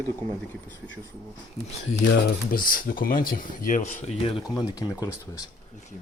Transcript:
Документ, який посвідчує особу. Я без документів, є документ, яким я користуюся. Який?